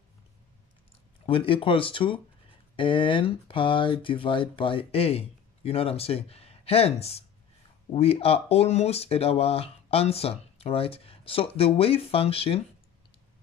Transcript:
will equals to n pi divided by a. You know what I'm saying? Hence, we are almost at our answer, all right? So the wave function